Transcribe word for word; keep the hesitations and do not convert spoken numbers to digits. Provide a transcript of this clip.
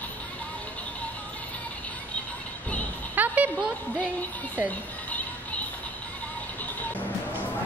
Happy birthday, he said.